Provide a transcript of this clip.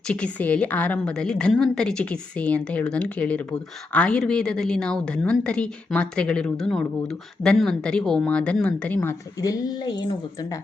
ಚಿಕಿತ್ಸೆಯಲ್ಲಿ ಆರಂಭದಲ್ಲಿ ಧನ್ವಂತರಿ ಚಿಕಿತ್ಸೆ ಅಂತ ಹೇಳುವುದನ್ನು ಕೇಳಿರ್ಬೋದು. ಆಯುರ್ವೇದದಲ್ಲಿ ನಾವು ಧನ್ವಂತರಿ ಮಾತ್ರೆಗಳಿರುವುದು ನೋಡ್ಬೋದು. ಧನ್ವಂತರಿ ಹೋಮ, ಧನ್ವಂತರಿ ಮಾತ್ರೆ, ಇದೆಲ್ಲ ಏನು ಗೊತ್ತುಂಟಾ?